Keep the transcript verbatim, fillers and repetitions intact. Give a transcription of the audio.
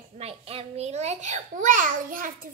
My amulet? Well, you have to.